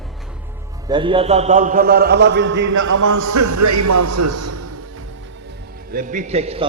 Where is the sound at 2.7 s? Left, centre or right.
Right.